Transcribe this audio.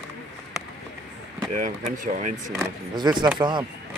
Ja, kann ich auch einzeln machen. Was willst du dafür haben?